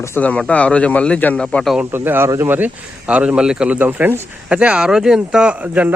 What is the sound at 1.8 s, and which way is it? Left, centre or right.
Speech, right.